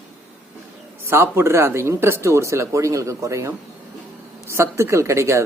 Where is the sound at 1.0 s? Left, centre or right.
Right.